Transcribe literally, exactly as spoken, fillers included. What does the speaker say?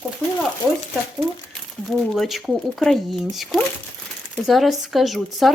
Купила ось таку булочку українську. Зараз скажу.